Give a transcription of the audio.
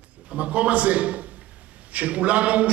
המקום הזה, שכולנו.